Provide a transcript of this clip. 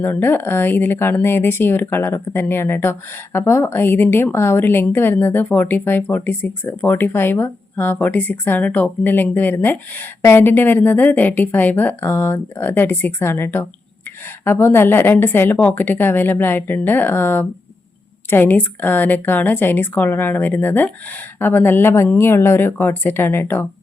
ഇതിൽ കാണുന്ന ഏകദേശം ഈ ഒരു കളറൊക്കെ തന്നെയാണ് കേട്ടോ. അപ്പോൾ ഇതിന്റെയും ആ ഒരു ലെങ്ത് വരുന്നത് 45, 46, 45, 46 ആണ് ടോപ്പിന്റെ ലെങ്ത് വരുന്നത്. പാൻറ്റിന്റെ വരുന്നത് 35, 36 ആണ് കേട്ടോ. അപ്പോൾ നല്ല രണ്ട് സൈഡിൽ പോക്കറ്റൊക്കെ അവൈലബിൾ ആയിട്ടുണ്ട്. ചൈനീസ് നെക്കാണ്, ചൈനീസ് കോളറാണ് വരുന്നത്. അപ്പോൾ നല്ല ഭംഗിയുള്ള ഒരു കോട്ട് സെറ്റാണ് കേട്ടോ.